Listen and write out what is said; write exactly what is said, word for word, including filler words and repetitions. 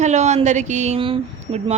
Hello అందరికీ good.